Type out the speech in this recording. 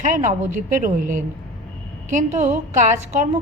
নবদ্বীপে রইলেন, কিন্তু কাজকর্ম।